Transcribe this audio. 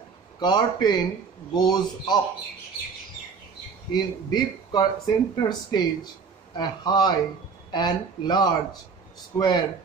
Curtain goes up. In deep center stage, a high and large square.